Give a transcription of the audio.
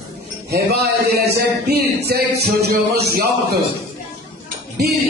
Heba edilecek bir tek çocuğumuz yoktur. Bir